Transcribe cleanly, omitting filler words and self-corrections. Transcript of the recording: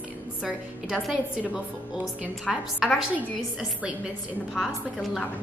So it does say it's suitable for all skin types. I've actually used a sleep mist in the past, like a lavender